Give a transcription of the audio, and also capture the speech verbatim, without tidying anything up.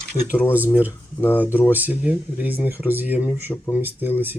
Тут розмір на дроселі різних роз'ємів, що помістились.